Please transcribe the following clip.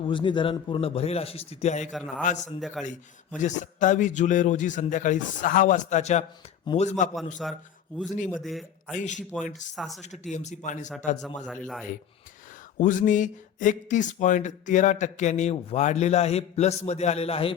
उजनी धरण पूर्ण भरेल अशी स्थिती आहे, कारण आज संध्याकाळी म्हणजे 27 जुलै रोजी संध्याकाळी 6 वाजताच्या मोजमापानुसार उजनीमध्ये 80.66 TMC पाणीसाठा जमा झालेला आहे. उजनी 31.13 टक्क्यांनी वाढलेला आहे, प्लसमध्ये आलेला आहे.